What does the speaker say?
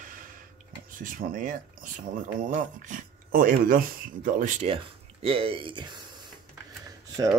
What's this one here? Let's have a little look. Oh, here we go. We've got a list here. Yay! So,